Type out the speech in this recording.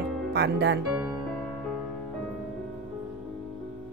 pandan.